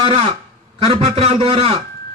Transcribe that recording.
ద్వారా, కరపత్రాల ద్వారా.